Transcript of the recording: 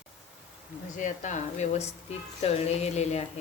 भजे आता व्यवस्थित तळले गेलेले आहे.